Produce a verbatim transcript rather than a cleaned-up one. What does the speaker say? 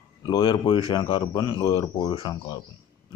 Lower position carbon, lower position carbon.